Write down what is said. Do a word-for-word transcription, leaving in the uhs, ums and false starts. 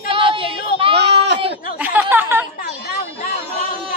Look. Down, down, down, down.